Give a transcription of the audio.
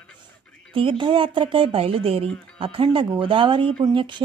తీర్థయాత్రకై బయలుదేరి అఖండ గోదావరి.